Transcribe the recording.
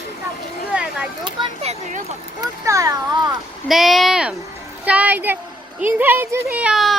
무료해가지고 컨택을 바꿨어요. 네. 자, 이제 인사해주세요.